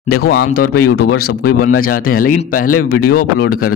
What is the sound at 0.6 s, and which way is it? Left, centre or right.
Speech, left.